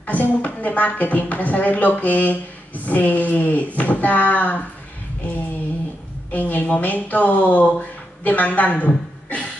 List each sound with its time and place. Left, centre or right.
0.0 s a woman's voice: left
6.3 s a woman's voice: left